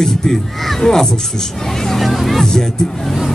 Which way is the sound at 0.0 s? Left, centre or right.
Centre.